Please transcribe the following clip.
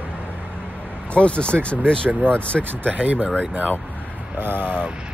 Close to 6 and Mission. We're on 6 and Tehama right now.